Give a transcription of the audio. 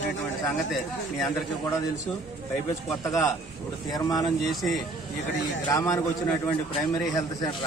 సంగతి మీ అందరికీ కూడా తెలుసు. పైపెచ్చు కొత్తగా ఇప్పుడు తీర్మానం చేసి ఇక్కడ ఈ గ్రామానికి వచ్చినటువంటి primary health centre.